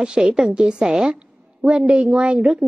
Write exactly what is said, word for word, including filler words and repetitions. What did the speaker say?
Sĩ từng chia sẻ, Wendy ngoan rất.